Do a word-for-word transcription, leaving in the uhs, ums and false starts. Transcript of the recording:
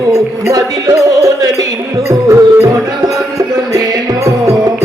మదిలోన నిన్ను. కొనమందు మేము.